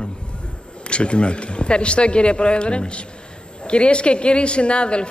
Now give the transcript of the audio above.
Ξεκινάτε. Ευχαριστώ, κύριε Πρόεδρε. Κυρίες και κύριοι συνάδελφοι,